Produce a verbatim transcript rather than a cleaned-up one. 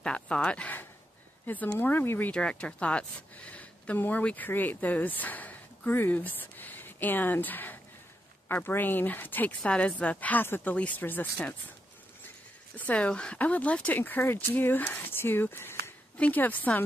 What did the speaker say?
That thought, is the more we redirect our thoughts, the more we create those grooves, and our brain takes that as the path with the least resistance. So I would love to encourage you to think of some